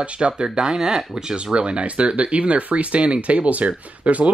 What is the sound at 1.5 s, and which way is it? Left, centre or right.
Speech, right.